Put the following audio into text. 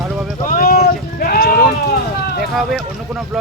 ভালোভাবে কমপ্লিট করছে। চলুন, দেখা হবে অন্য কোনো ব্লগ।